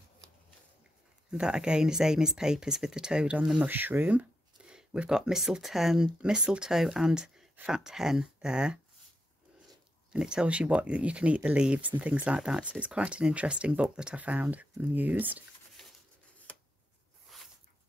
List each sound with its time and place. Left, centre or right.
1.4 s speech: right
3.6 s speech: right
4.6 s a sound: right
5.1 s speech: centre
6.2 s speech: right
6.7 s speech: centre
10.1 s speech: right
12.4 s speech: centre
12.6 s speech: right
14.1 s speech: right
17.3 s a sound: centre